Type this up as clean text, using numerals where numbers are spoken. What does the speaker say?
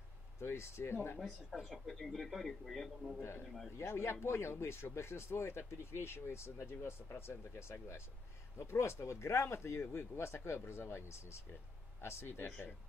То есть, Ну, мы сейчас уходим в риторику, я думаю, вы понимаете. Я понял мысль, что большинство это перекрещивается на 90%, я согласен. Но просто вот грамотно, у вас такое образование, если не секрет. Освита какая?